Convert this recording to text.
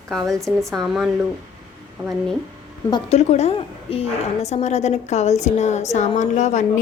కావాల్సిన సామాన్లు అవన్నీ. భక్తులు కూడా ఈ అన్న సమారాధనకు కావాల్సిన సామాన్లు అవన్నీ.